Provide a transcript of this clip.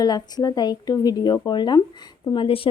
লাগছিলো, তাই একটু ভিডিও করলাম তোমাদের সাথে।